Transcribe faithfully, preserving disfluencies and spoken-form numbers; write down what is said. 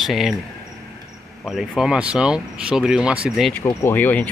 C M. Olha, informação sobre um acidente que ocorreu, a gente